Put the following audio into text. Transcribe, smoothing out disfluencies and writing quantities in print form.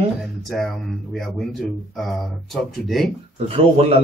And we are going to talk today. Re tlo bolela.